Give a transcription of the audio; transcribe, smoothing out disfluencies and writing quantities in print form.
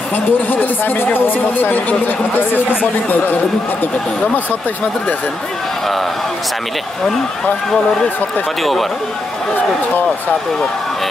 जम्मा 27 मात्रै दिएछ नि त सामीले। अनि फास्ट बलरले 27। कति ओभर? यसको 6-7 ओभर।